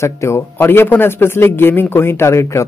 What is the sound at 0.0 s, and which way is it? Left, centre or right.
A man's voice, left.